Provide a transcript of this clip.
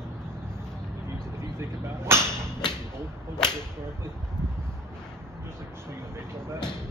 If you think about it, if you hold the stick correctly, just like you're swinging a baseball bat.